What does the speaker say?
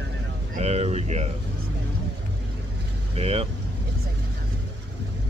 There we go. Yep.